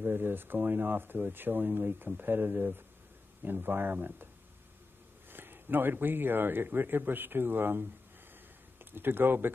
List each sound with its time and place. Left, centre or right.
0.0 s speech: right
5.3 s speech: right